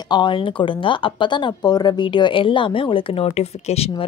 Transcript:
ஆல்னு கொடுங்க. அப்போ தான் நான் போடுற வீடியோ எல்லாமே உங்களுக்கு நோட்டிஃபிகேஷன் வரும்.